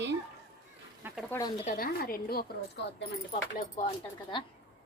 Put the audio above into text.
అక్కడ కూడా ఉంది కదా, ఆ రెండు ఒక రోజుకు వద్దామండి, పప్పులోకి బాగుంటుంది కదా.